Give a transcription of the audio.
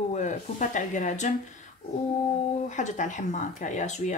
كوبا تاع القراجم وحاجه تاع الحمى هكايا شوية.